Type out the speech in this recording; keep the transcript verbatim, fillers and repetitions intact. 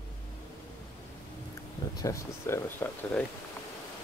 I'm going to test the thermostat today.